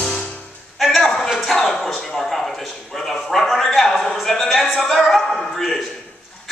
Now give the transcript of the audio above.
And now for the talent portion of our competition, where the frontrunner gals will present the dance of their own creation.